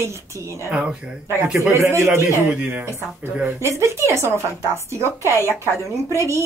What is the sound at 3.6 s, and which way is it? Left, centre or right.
A woman's voice, right.